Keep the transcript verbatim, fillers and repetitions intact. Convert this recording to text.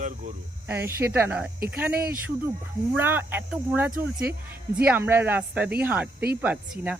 সেটা নয়, এখানে শুধু ঘোড়া, এত ঘোড়া চলছে যে আমরা রাস্তা দিয়ে হাঁটতেই পারছি না।